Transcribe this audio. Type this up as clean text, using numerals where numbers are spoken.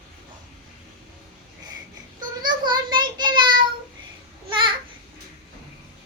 তুমি তো ফোন দেখতে দাও না।